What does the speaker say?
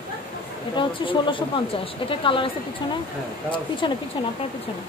এটা হচ্ছে 1650। এটা কালার আছে পিছনে, পিছনে পিছনে আপনার পিছনে।